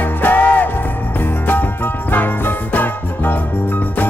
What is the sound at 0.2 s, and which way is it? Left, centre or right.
Music, left.